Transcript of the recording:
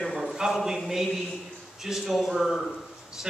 We're probably maybe just over